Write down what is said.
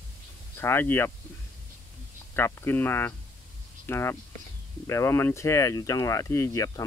ขาเหยียบ กลับขึ้นมานะครับ แบบว่ามันแช่อยู่จังหวะที่เหยียบท